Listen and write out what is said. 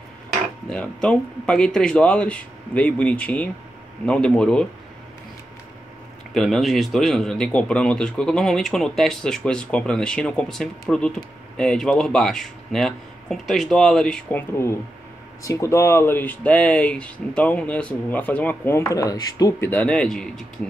Né? Então, paguei 3 dólares, veio bonitinho, não demorou. Pelo menos os resistores, não já tem comprando outras coisas. Normalmente, quando eu testo essas coisas e compro na China, eu compro sempre produto de valor baixo, né? Compro 3 dólares, compro 5 dólares, 10. Então, né, você vai fazer uma compra estúpida, né? De